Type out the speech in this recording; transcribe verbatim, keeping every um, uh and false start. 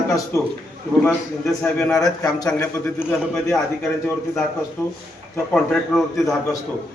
असतो की बाबा शिंदे साहेब येणार आहेत, काम चांगल्या पद्धतीचं झालं पाहिजे. अधिकाऱ्यांच्यावरती धाक असतो, त्या कॉन्ट्रॅक्टरवरती धाक असतो.